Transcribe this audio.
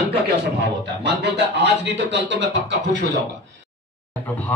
का क्या स्वभाव होता है? मन बोलता है आज नहीं तो कल तो मैं पक्का खुश हो जाऊंगा। प्रभाव।